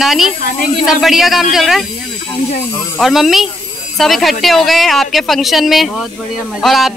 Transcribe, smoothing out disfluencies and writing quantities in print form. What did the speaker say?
नानी सब बढ़िया काम चल रहा है? और मम्मी सब इकट्ठे हो गए आपके फंक्शन में। बहुत बढ़िया। और आप।